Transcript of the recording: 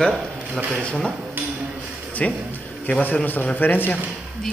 La persona, ¿sí? Que va a ser nuestra referencia.